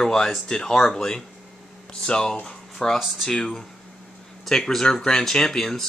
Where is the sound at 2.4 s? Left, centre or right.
Centre.